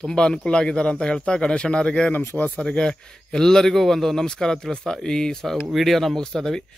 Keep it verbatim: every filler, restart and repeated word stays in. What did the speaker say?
ತುಂಬ ಅನುಕೂಲ ಆಗಿದ್ದಾರೆ ಅಂತ ಹೇಳ್ತಾ ಗಣೇಶಣ್ಣರಿಗೆ, ನಮ್ಮ ಸುಹಾಸ್ ಸರಿಗೆ ಎಲ್ಲರಿಗೂ ಒಂದು ನಮಸ್ಕಾರ ತಿಳಿಸ್ತಾ ಈ ಸ ವಿಡಿಯೋನ ಮುಗಿಸ್ತಾ ಇದ್ದೀವಿ.